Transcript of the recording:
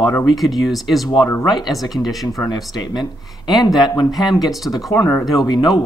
Water, we could use isWater right as a condition for an if statement, and that when Pam gets to the corner, there will be no